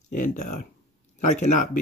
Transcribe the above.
And I cannot be.